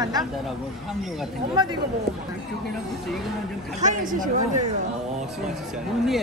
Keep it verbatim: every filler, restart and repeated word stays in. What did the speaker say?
달달하고 향료 같은 거. 엄마도 이거 먹어봐. 저기는 그치 이거는 좀 달달하고 하얀 완전요. 어, 수원 씨. 무미에.